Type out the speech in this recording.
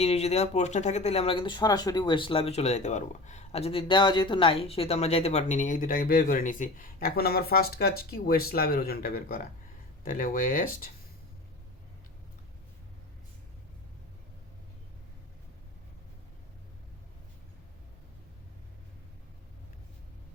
জিনিস যদি আমার প্রশ্নে থাকে তাহলে আমরা কিন্তু সরাসরি ওয়েস্ট স্ল্যাবে চলে যেতে পারবো। আর যদি দেওয়া যেহেতু নাই সেহেতু আমরা যাইতে পারিনি, এই দুটাকে বের করে নিছি। এখন আমার ফার্স্ট কাজ কি, ওয়েস্ট স্ল্যাবের ওজনটা বের করা। তাহলে ওয়েস্ট